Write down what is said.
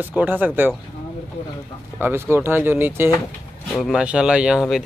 इसको उठा सकते हो? हाँ, बिल्कुल उठा सकता हूँ। आप इसको उठाएं जो नीचे है। तो माशाल्लाह यहाँ पे।